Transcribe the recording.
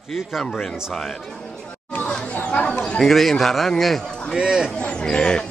Cucumber inside. Nggih intaran nggih. Nggih. Nggih.